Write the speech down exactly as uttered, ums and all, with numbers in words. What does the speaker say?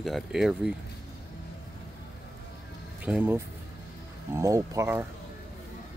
Got every Plymouth, Mopar.